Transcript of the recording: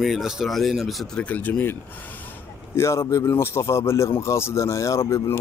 استر علينا بسترك الجميل. يا ربي بالمصطفى بلغ مقاصدنا، يا ربي.